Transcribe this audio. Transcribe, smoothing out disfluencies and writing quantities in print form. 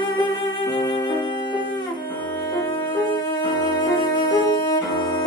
(no speech)